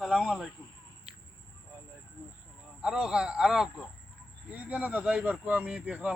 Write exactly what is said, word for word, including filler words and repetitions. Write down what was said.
সালাম আলাইকুম। ওয়ালাইকুম আসসালাম। আরো আরো এই যেন দাদা, এবার কো আমি দেখলাম।